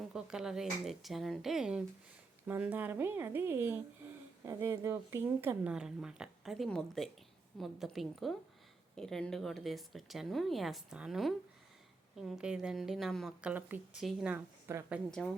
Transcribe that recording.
ఇంకో కలర్ ఏం తెచ్చానంటే మందారమే, అదేదో పింక్ అన్నారనమాట. అది ముద్ద పింకు. ఈ రెండు కూడా తీసుకొచ్చాను, వేస్తాను. ఇంకా ఇదండి నా మొక్కల పిచ్చి, నా ప్రపంచం.